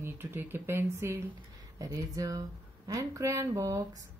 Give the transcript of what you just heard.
Need to take a pencil, eraser and crayon box.